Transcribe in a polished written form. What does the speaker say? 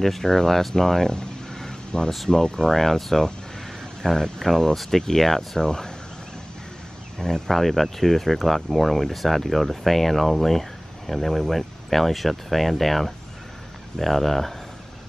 Conditioner last night. A lot of smoke around, so kind of a little sticky out. So, and then probably about 2 or 3 o'clock in the morning, we decided to go to fan only, and then we finally shut the fan down about